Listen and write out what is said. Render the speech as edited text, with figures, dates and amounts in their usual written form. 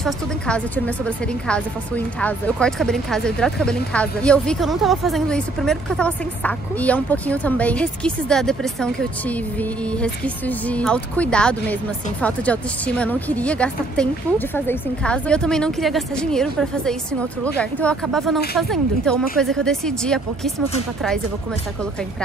Faço tudo em casa, eu tiro minha sobrancelha em casa, eu faço unha em casa, eu corto o cabelo em casa, eu hidrato o cabelo em casa. E eu vi que eu não tava fazendo isso, primeiro porque eu tava sem saco, e é um pouquinho também resquícios da depressão que eu tive e resquícios de autocuidado mesmo, assim, falta de autoestima. Eu não queria gastar tempo de fazer isso em casa e eu também não queria gastar dinheiro pra fazer isso em outro lugar. Então eu acabava não fazendo. Então uma coisa que eu decidi há pouquíssimo tempo atrás, eu vou começar a colocar em prática,